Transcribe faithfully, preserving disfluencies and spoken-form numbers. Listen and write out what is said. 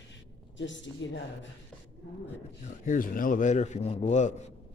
Just to get out of. Now, here's an elevator if you want to go up.